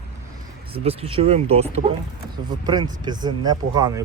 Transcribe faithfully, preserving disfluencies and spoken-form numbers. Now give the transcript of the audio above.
З безключовим доступом, в принципі, з непоганою.